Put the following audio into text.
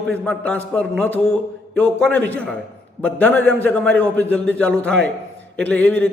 ઓફિસમાં ટ્રાન્સફર ન થવું એવો કોને વિચાર આવે? બધાને જ એમ છે કે અમારી ઓફિસ જલ્દી ચાલુ થાય, એટલે એવી રીતે.